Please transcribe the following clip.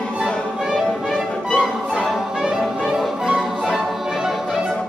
(no speech)